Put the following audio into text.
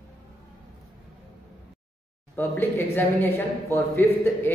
Public examination for 5th,